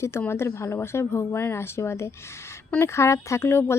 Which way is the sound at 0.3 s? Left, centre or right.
Left.